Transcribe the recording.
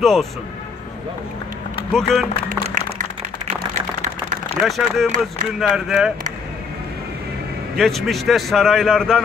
Olsun. Bugün yaşadığımız günlerde geçmişte saraylardan